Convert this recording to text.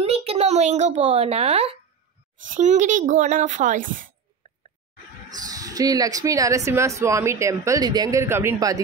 இன்னைக்கு நம்ம எங்கே போவோம்னா சிங்கிரிகோனா ஃபால்ஸ். ஸ்ரீ லக்ஷ்மி நரசிம்ம சுவாமி டெம்பிள். இது எங்கே இருக்குது அப்படின்னு பார்த்தீங்கன்னா.